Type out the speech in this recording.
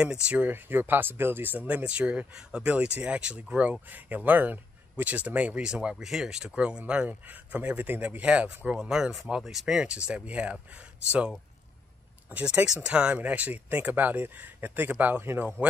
Limits your possibilities and limits your ability to actually grow and learn, which is the main reason why we're here, is to grow and learn from everything that we have, grow and learn from all the experiences that we have. So just take some time and actually think about it and think about, you know,